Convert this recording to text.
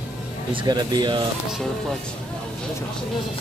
He's gonna be Show the flex.